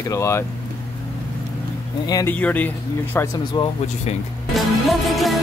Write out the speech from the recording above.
It a lot. And Andy, you tried some as well. What'd you think?